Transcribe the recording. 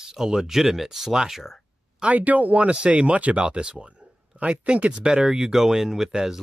A legitimate slasher. I don't want to say much about this one. I think it's better you go in with as